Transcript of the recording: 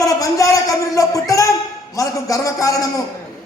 మన బంజారా కమ్యూనిటీలో పుట్టడం మనకు గర్వకారణము.